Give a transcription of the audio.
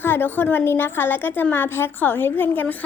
ค่ะทุกคนวันนี้นะคะ แล้วก็จะมาแพ็คของให้เพื่อนกันค่ะ